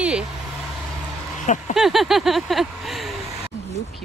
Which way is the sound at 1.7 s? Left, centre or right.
Centre.